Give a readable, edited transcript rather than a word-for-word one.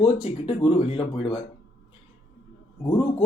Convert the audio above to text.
கோச்சிக்கிட்டு குரு வெளியில போயிடுவார். குரு.